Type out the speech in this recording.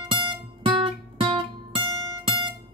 (no speech)